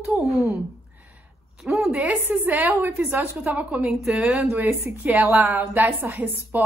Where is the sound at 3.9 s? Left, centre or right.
Centre.